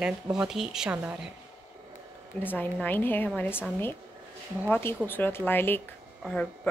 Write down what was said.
Length बहुत ही शानदार है। डिज़ाइन 9 है हमारे सामने, बहुत ही खूबसूरत लाइलिक और।